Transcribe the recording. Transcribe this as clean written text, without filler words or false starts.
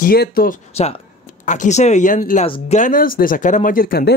Quietos. O sea, aquí se veían las ganas de sacar a Mayer Candelo.